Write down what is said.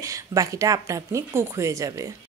বাকিটা আপনা আপনি কুক হয়ে যাবে।